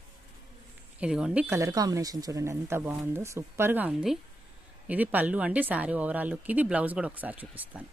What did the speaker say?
ఇదిగోండి, colour combination చూడండి ఎంత బాగుందో, సూపర్గా ఉంది. ఇది పళ్ళు అండి, శారీ ఓవరాల్ లుక్. ఇది బ్లౌజ్ కూడా ఒకసారి చూపిస్తాను.